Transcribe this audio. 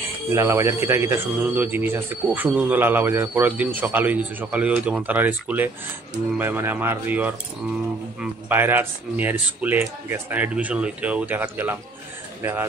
লালাবাজার কিতা কিতা সুন্দর সুন্দর জিনিস আছে, খুব সুন্দর সুন্দর লালাবাজার। পরের দিন সকাল হয়ে গেছে, সকাল হয়ে তখন তারা স্কুলে, মানে আমার ইয়র বাইরার মেয়ের স্কুলে গেছিলাম এডমিশন লইতে, ও দেখাত গেলাম। দেখা।